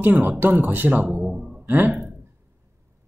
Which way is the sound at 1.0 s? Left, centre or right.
Centre.